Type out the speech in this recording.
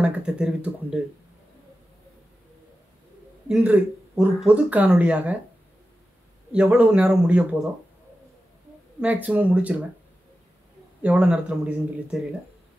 வணக்கத்தை தெரிவித்துக் கொண்டு இன்று ஒரு பொது காணொளியாக எவ்வளவு நேரம் முடிய போதோ மேக்சிமம் முடிச்சிருவேன். எவ்வளோ நேரத்தில் முடியுதுன்னு சொல்லி தெரியல.